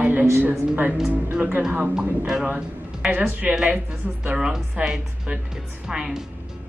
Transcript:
Eyelashes, but look at how quick that was. I just realized this is the wrong side, but it's fine.